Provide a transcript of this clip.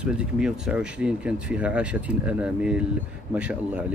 لديك 129 كانت فيها عاشت انامل ما شاء الله.